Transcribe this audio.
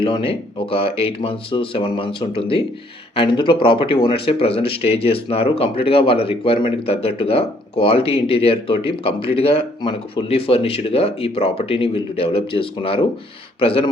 లోనే ఒక 8 months, 7 months ఉంటుంది. అండ్ ఇందులో ప్రాపర్టీ ఓనర్సే ప్రజెంట్ స్టే చేస్తున్నారు. కంప్లీట్గా వాళ్ళ రిక్వైర్మెంట్కి తగ్గట్టుగా క్వాలిటీ ఇంటీరియర్ తోటి కంప్లీట్గా మనకు ఫుల్లీ ఫర్నిష్డ్గా ఈ ప్రాపర్టీని వీళ్ళు డెవలప్ చేసుకున్నారు. ప్రజెంట్.